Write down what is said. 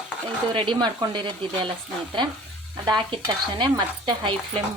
ಇದು ರೆಡಿ ಮಾಡ್ಕೊಂಡಿರೋದಿದೆಯಲ್ಲ ಸ್ನೇಹಿತರೆ, ಅದು ಹಾಕಿದ ತಕ್ಷಣ ಮತ್ತೆ ಹೈ ಫ್ಲೇಮ್.